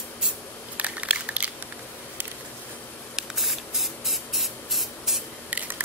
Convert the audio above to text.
(no speech)